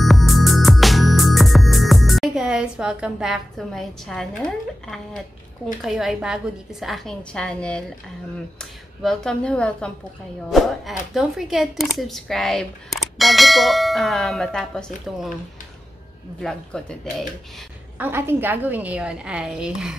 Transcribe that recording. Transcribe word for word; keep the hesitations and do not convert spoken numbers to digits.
Hi guys! Welcome back to my channel. At kung kayo ay bago dito sa aking channel, um, welcome na welcome po kayo. At don't forget to subscribe bago po uh, matapos itong vlog ko today. Ang ating gagawin ngayon ay